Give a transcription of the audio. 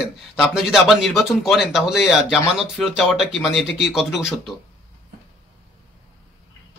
তা আপনি যদি আবার নির্বাচন করেন তাহলে জামানত ফেরত চাওয়াটা কি, মানে এটা কি কতটুকু সত্য?